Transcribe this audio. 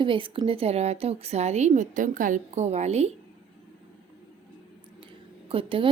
వేసుకున్న తర్వాత ఒకసారి మొత్తం కలుపుకోవాలి. కొత్తగా